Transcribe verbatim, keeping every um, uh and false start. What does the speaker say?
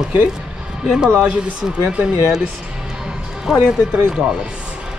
Ok? E a embalagem de cinquenta mililitros, quarenta e três dólares.